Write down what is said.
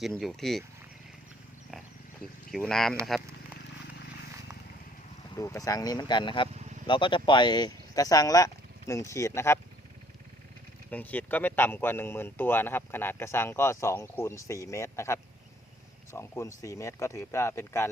กินอยู่ที่ ผิวน้ำนะครับ ดูกระสังนี้เหมือนกันนะครับ เราก็จะปล่อยกระสังละ 1 ขีดนะครับ 1 ขีดก็ไม่ต่ำกว่า 10,000 ตัวนะครับ ขนาดกระสังก็2คูณ4เมตรนะครับ2คูณ4เมตร ก็ถือว่าเป็นการ